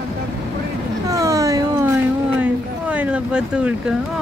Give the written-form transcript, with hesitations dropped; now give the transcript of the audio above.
Ой, ой, ой, ой, лопатулька.